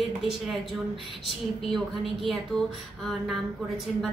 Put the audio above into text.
দেশের একজন শিল্পী ওখানে গিয়ে এত নাম করেছেন বা।